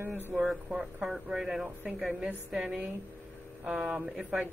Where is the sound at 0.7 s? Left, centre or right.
Centre.